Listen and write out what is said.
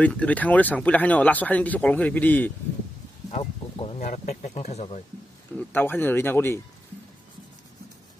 Ri thangori sang puila haino laso haino kisa kolom khe ripidi. Au kolom yar pek pek wngkha jabai. Tao haino rina gori.